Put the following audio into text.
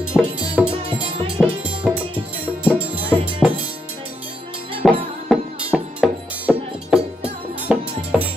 हे गंगाधारी भोले शंकर भस्म लगा भक्त सहार है।